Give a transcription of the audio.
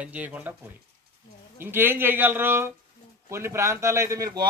పని చేయకుండా పోయి ఇంకేం చేయగలరు? కొన్ని ప్రాంతాల్లో అయితే మీరు.